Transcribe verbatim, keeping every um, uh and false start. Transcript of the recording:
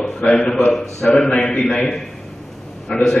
Crime number seven ninety nine under.